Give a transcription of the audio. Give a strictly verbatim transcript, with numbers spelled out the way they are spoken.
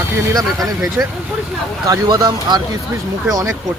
মাখিয়ে নিলাম এখানে ভেজে। কাজু বাদাম আর কিশমিশ মুখে অনেক পড়ছে।